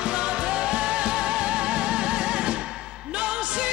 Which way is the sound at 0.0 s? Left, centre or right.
Right.